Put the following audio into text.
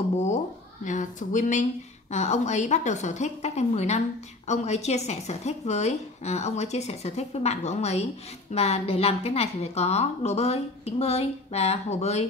Bố swimming. Ông ấy bắt đầu sở thích cách đây 10 năm. Ông ấy chia sẻ sở thích với bạn của ông ấy. Và để làm cái này thì phải có đồ bơi, kính bơi và hồ bơi.